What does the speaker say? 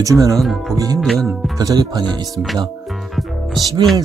요즘에는 보기 힘든 별자리판이 있습니다. 11